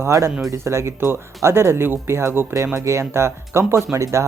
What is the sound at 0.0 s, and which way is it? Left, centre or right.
Speech, right.